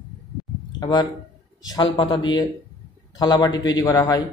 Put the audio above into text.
আবার শাল পাতা দিয়ে থালাবাটি তৈরি করা হয়।